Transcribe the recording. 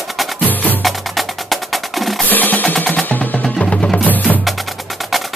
(no speech)